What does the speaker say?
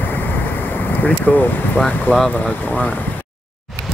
Pretty cool. Black lava iguana.